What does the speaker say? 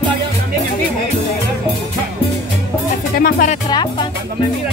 También en vivo. Hacete más para atrás. Cuando me mira.